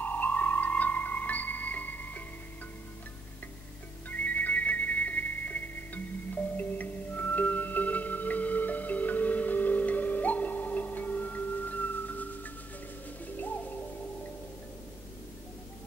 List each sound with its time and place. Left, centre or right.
0.0 s music: left
4.1 s music: left